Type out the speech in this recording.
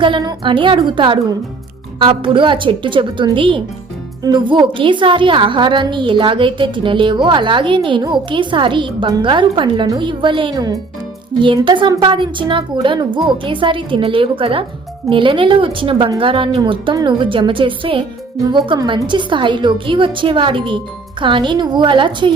గలను అని అడుగుతాడు. అప్పుడు ఆ చెట్టు చెబుతుంది, నువ్వు ఒకేసారి ఆహారాన్ని ఎలాగైతే తినలేవో అలాగే నేను ఒకేసారి బంగారు పండ్లను ఇవ్వలేను. ఎంత సంపాదించినా కూడా నువ్వు ఒకేసారి తినలేవు కదా. నెల నెల వచ్చిన బంగారాన్ని మొత్తం నువ్వు జమ చేస్తే నువ్వు ఒక మంచి స్థాయిలోకి వచ్చేవాడివి. కానీ నువ్వు అలా.